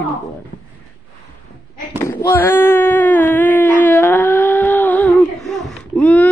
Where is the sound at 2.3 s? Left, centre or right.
Centre.